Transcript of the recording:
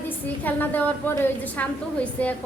দিছি, খেলনা দেওয়ার পরে ওই যে শান্ত হয়েছে।